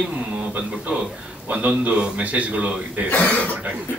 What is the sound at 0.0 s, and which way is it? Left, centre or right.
A man's voice, right.